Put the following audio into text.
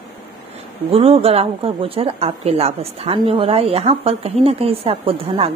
गुरु और राहु का गोचर आपके लाभ स्थान में हो रहा है। यहाँ पर कहीं ना कहीं से आपको धन।